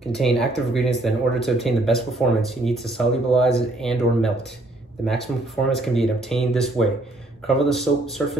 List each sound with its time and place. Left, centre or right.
0.1 s speech: centre